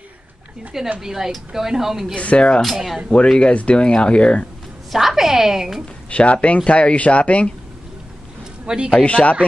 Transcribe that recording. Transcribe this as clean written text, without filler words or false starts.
He's going to be going home and getting Sarah, what are you guys doing out here? Shopping. Shopping? Ty, are you shopping? What are you going to buy? Are you shopping?